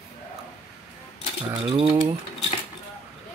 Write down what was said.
Lalu.